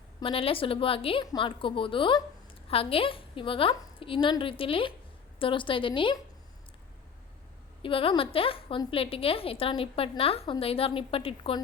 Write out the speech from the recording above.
ಮನೆಯಲ್ಲೇ ಸುಲಭವಾಗಿ ಮಾಡ್ಕೋಬೋದು. ಹಾಗೆ ಇವಾಗ ಇನ್ನೊಂದು ರೀತಿಲಿ ತೋರಿಸ್ತಾ ಇದ್ದೀನಿ. ಇವಾಗ ಮತ್ತೆ ಒಂದು ಪ್ಲೇಟಿಗೆ ಈ ಥರ ನಿಪ್ಪಟ್ಟನ್ನ ಒಂದು 5-6 ನಿಪ್ಪಟ್ಟು ಇಟ್ಕೊಂಡು.